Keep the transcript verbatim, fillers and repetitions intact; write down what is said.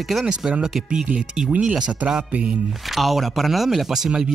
Quedan esperando a que Piglet y Winnie las atrapen. Ahora, para nada me la pasé mal.